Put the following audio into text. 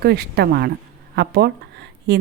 ഇഷ്ടമാണ്. അപ്പോൾ.